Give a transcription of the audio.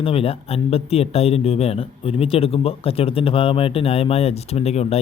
വില 58,000 രൂപയാണ്. ഒരുമിച്ചെടുക്കുമ്പോൾ കച്ചവടത്തിന്റെ ഭാഗമായിട്ട് ന്യായമായ അഡ്ജസ്റ്റ്മെൻറ്റൊക്കെ ഉണ്ടായി.